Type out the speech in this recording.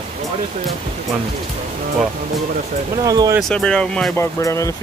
Man. What? No, go over the side. I not go over the side, brother, with my bag, brother.